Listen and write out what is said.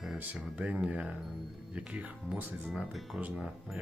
сьогодення, яких мусить знати кожна, ну,